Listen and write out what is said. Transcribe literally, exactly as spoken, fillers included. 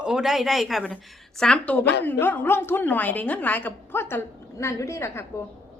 โอ้ได้ได้ค่ะบัดนี้สามตัวมันลงลงทุนหน่อยได้เงินหลายกับพ่อแต่นั่นอยู่ดีล่ะค่ะปู